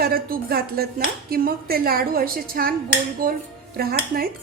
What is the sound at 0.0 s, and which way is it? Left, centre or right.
Speech, right.